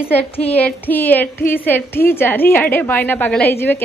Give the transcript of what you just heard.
ସେଠି, ଏଠି, ଏଠି, ସେଠି, ଚାରିଆଡ଼େ। ମାଇନା ପାଗଳା ହେଇଯିବେ।